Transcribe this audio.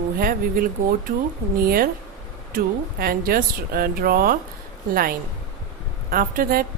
है, we will go to near 2 and just draw a line. After that,